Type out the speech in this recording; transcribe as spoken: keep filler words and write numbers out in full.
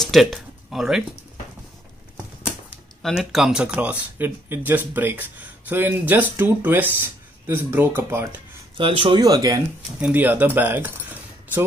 It, all right, and it comes across, it, it just breaks. So in just two twists this broke apart. So I'll show you again in the other bag. So